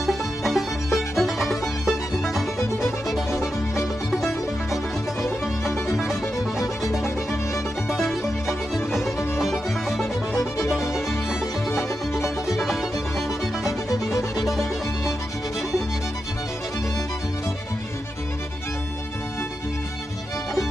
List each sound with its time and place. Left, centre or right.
0.0 s music: centre
3.7 s music: centre
7.9 s music: centre
11.7 s music: left
12.4 s music: centre